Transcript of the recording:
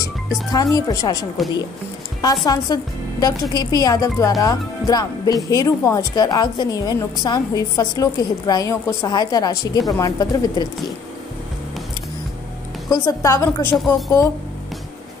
स्थानीय प्रशासन को दिए। आज सांसद डॉक्टर KP Yadav द्वारा ग्राम बिलहेरू पहुंचकर आगजनी में नुकसान हुई फसलों के हितग्राहियों को सहायता राशि के प्रमाण पत्र वितरित किए। कुल 57 कृषकों को।